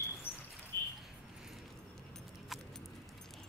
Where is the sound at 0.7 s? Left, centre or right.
Left.